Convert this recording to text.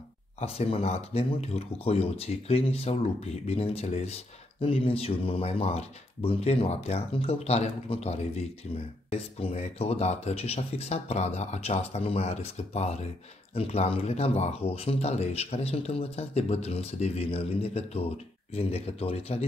Asemănat de multe ori cu coioții, câinii sau lupii, bineînțeles, în dimensiuni mult mai mari, bântuie noaptea în căutarea următoarei victime. Se spune că odată ce și-a fixat prada, aceasta nu mai are scăpare. În clanurile Navajo sunt aleși care sunt învățați de bătrâni să devină vindecători. Vindecătorii tradiționali.